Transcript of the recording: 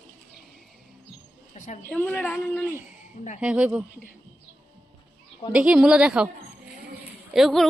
হ্যাঁ হইব, দেখি মূলা দেখাও। এর উপর।